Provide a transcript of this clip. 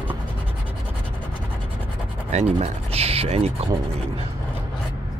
Any match, any coin.